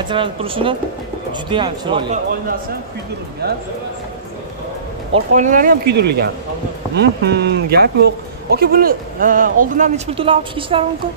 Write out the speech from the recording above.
Ajralib turishini juda ham chiroyli. Orqa oynasi ham kuydirilgan. Orqa oynalari ham kuydirilgan. Gap yo'q. Aka, buni oldindan necha pul to'lab olib chiqishlari mumkin?